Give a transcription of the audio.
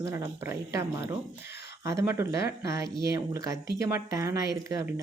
வந்து நல்லா பிரைட்டாக மாறும். அது மட்டும் இல்லை, நான் ஏன் உங்களுக்கு அதிகமாக டேன் ஆகிருக்கு அப்படின்னா.